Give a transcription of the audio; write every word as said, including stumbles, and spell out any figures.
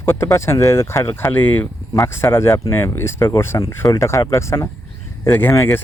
করতে পারছেন যে খালি মাস্ক ছাড়া যে আপনি স্প্রে করছেন, শরীরটা খারাপ লাগছে না? এই যে ঘেমে গেছে।